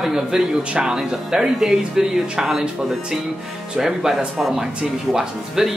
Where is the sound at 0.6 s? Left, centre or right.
Centre.